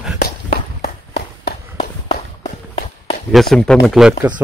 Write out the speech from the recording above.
Iesim pameklēt, kas.